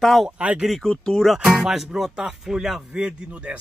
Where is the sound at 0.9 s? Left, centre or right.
Centre.